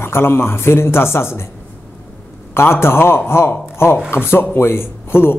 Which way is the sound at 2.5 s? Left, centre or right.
Left.